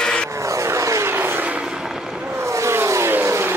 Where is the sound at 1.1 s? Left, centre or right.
Right.